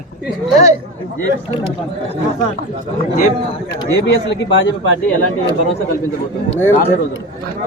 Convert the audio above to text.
జేబీఎస్లకి Bhajapa party ఎలాంటి భరోసా కల్పించబోతుంది రానున్న రోజుల్లో?